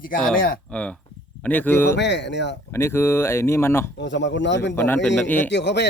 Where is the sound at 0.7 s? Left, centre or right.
Centre; by 4.9 s left.